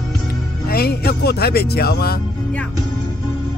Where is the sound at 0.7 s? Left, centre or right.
Left.